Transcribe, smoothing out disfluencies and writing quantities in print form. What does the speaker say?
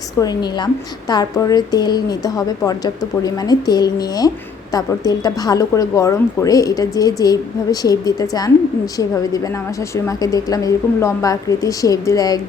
করে নিলাম। তারপরে তেল নিতে হবে পর্যাপ্ত পরিমাণে তেল নিয়ে তারপর তেলটা ভালো করে গরম করে এটা যে যেইভাবে শেপ দিতে চান সেভাবে দিবেন। আমার শাশুড়ি মাকে দেখলাম এরকম লম্বা আকৃতির শেপ দিলে।